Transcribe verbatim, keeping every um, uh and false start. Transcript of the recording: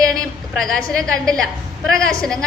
പ്രകാശനെ കണ്ടില്ല. പ്രകാശനും.